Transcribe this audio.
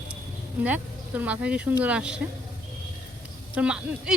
দেখ তোর মাথায় কি সুন্দর আসছে। তোর মা। এই।